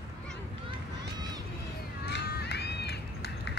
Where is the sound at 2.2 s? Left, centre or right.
Left.